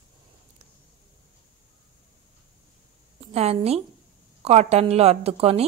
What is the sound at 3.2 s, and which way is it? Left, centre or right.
A woman's voice, right.